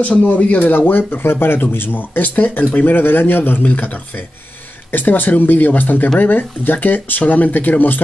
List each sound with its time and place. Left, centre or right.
0.1 s speech: left
0.7 s speech: left
3.5 s speech: left
4.9 s speech: left